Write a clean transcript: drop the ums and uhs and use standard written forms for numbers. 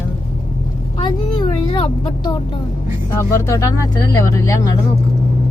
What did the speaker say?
അതിന് ഇവിടെ rubber തോട്ടമാണ്. Rubber തോട്ടാന്ന് അച്ഛനല്ലേ പറഞ്ഞില്ലേ? അങ്ങോട്ട് നോക്ക്.